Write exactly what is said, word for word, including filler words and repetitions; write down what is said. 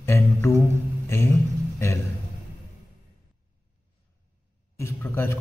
N two A L. इस प्रकार।